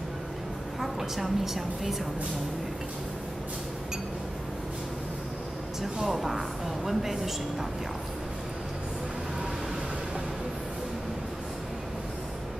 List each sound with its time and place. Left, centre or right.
0.7 s a woman's voice: centre
5.8 s speech: centre